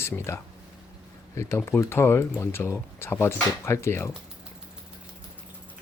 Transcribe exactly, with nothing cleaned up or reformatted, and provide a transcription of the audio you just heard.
있습니다. 일단 볼털 먼저 잡아주도록 할게요.